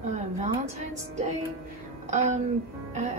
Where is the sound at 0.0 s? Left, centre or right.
Centre.